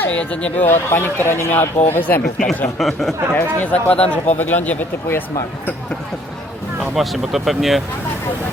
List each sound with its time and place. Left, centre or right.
0.0 s speech: left
0.6 s speech: left
2.7 s speech: centre
3.3 s speech: left
6.7 s speech: centre